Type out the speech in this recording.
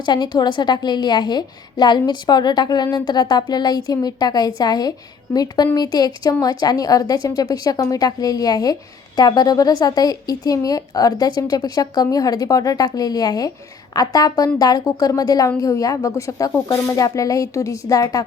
आणि थोडंसं टाकलेली आहे. लाल मिर्च पावडर टाकल्यानंतर आता आपल्याला इथे मीठ टाकायचं आहे. मीठ पण मी इथे 1 चम्मच आणि अर्ध्या चमच्यापेक्षा कमी टाकलेली आहे. त्याबरोबरच आता इथे मी अर्ध्या चमच्यापेक्षा कमी हळदी पावडर टाकलेली आहे. आता आपण डाळ कुकरमध्ये लावून घेऊया. बघू शकता, कुकरमध्ये आपल्याला ही तुरीची डाळ.